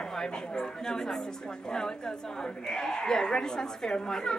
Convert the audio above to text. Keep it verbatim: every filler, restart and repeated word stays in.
No, it's not just one day. No, it goes on. Yeah, Renaissance Fair, my